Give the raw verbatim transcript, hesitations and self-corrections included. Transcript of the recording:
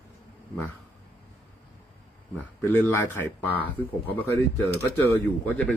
นะ นะเป็นเลนส์ลายไข่ปลาซึ่งผมก็ไม่ค่อยได้เจอ ก็เจออยู่ก็จะเป็น